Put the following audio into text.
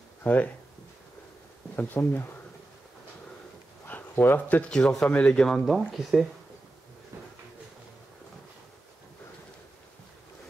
Ouais. Ça me semble bien. Ou alors peut-être qu'ils enfermaient les gamins dedans, qui sait?